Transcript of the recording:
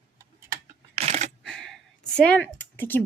Це такі.